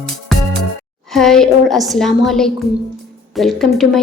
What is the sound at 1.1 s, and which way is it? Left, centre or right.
A woman's voice, centre.